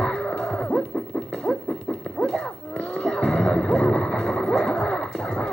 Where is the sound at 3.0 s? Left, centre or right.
Centre.